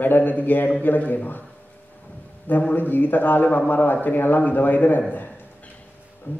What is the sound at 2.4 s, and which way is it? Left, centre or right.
A man's voice, left.